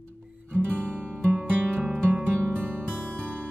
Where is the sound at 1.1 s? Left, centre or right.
Right.